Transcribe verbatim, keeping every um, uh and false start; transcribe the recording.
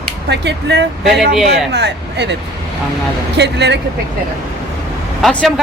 Paketle Belediyeye. Hayvan barınağı- Evet. Anladım. Kedilere, köpeklere. Akşam.